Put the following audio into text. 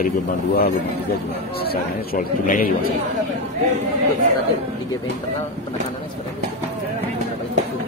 Dari gelombang 2, gelombang 3 juga secaranya soal jumlahnya juga sama. Tadi di GP internal penekanannya seperti apa?